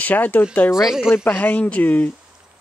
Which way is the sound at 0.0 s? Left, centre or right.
Left.